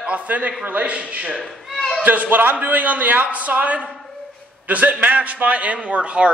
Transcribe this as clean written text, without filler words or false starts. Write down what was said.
Authentic relationship. Does what I'm doing on the outside, does it match my inward heart?